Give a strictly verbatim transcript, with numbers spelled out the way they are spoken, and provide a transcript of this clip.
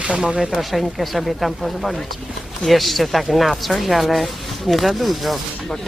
To mogę troszeczkę sobie tam pozwolić. Jeszcze tak na coś, ale nie za dużo, bo